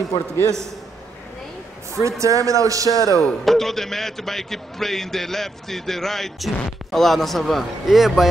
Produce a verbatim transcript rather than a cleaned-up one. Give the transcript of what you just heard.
Em português? Free Terminal Shuttle. Control the match by keep playing the left, the right. Olha lá a nossa van. Eba,